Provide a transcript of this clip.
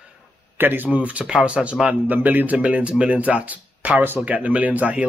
Get his move to Paris Saint-Germain, the millions and millions and millions that Paris will get, the millions that he'll